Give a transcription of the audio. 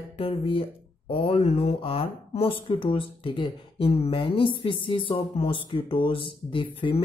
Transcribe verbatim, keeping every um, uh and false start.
Vector we all know are mosquitoes, ठीक है। In many species of mosquitoes the female.